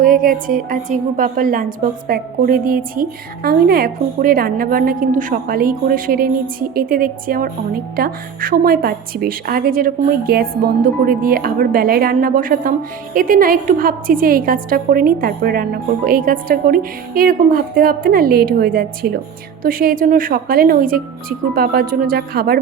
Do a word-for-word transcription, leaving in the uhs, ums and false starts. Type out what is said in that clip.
হয়ে গেছে আর চিকুর পাপার lunch box pack করে দিয়েছি। আমি না এখন করে রান্না বান্না কিন্তু সকালেই করে সেরে নিচ্ছি, এতে দেখছি আমার অনেকটা সময় পাচ্ছি বেশ। আগে যেরকম ওই গ্যাস বন্ধ করে দিয়ে আবার বেলায় রান্না বসাতাম, এতে না একটু ভাবছি যে এই কাজটা করে নিই তারপরে রান্না করবো, এই কাজটা করি, এরকম ভাবতে ভাবতে না লেট হয়ে যাচ্ছিলো। তো সেই জন্য সকালে না ওই যে চিকুর পাপার জন্য যা খাবার।